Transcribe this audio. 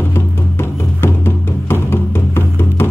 (no speech)